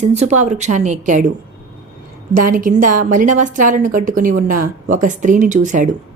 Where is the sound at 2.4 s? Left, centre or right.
Right.